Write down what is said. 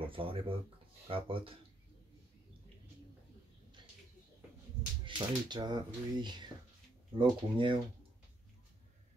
Floare pe capăt. Și aici îi locul meu.